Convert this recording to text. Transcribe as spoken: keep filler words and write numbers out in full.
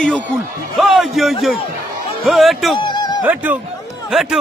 Yokul. Hey, hey, hey. Hey, tok, hey, tok, hey, tok.